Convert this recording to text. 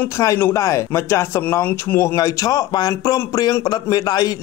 ថ្ងៃនោះដែរ ម្ចាស់សំណង់ឈ្មោះងៅឆក់បានព្រមព្រៀងផ្ដិតមេដៃ។